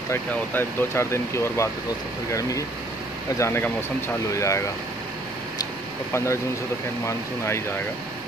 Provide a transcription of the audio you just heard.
क्या होता है, 2-4 दिन की और बात है दोस्तों, फिर गर्मी का जाने का मौसम चालू हो जाएगा। तो 15 जून से तो खैर मानसून आ ही जाएगा।